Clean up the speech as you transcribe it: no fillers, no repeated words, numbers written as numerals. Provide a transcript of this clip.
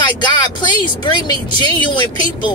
Like, God, please bring me genuine people.